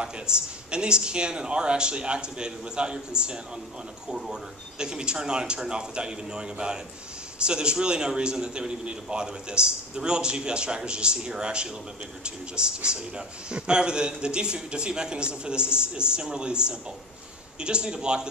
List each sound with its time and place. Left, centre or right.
0.0 s speech: right